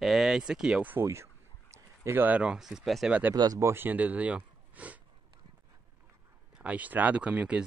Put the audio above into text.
É isso aqui, é o fojo. E galera, ó, vocês percebem até pelas bochinhas deles aí, ó. A estrada, o caminho que eles